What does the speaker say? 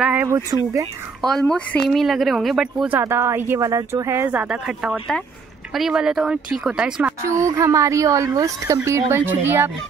है वो चूग है, ऑलमोस्ट सेम ही लग रहे होंगे, बट वो ज़्यादा, ये वाला जो है ज़्यादा खट्टा होता है और ये वाला तो ठीक होता है। इसमें चूग हमारी ऑलमोस्ट कंप्लीट बन चुकी है। आप।